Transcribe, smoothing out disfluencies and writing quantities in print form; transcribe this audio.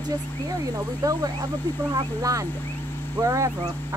Just here, you know, we build wherever people have land, wherever.